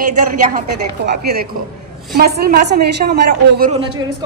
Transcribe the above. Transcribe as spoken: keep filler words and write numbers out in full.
इधर यहाँ पे देखो आप, ये देखो मसल मास हमेशा हमारा ओवर होना चाहिए और इसका।